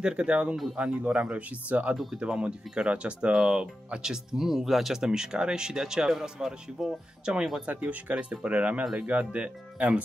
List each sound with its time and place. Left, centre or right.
0.0 s speech: centre
1.3 s speech: right; by 6.9 s centre
7.3 s speech: right
7.6 s speech: right